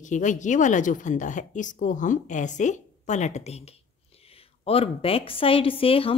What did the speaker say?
देखिएगा ये वाला जो फंदा है इसको हम ऐसे पलट देंगे और बैक साइड से हम।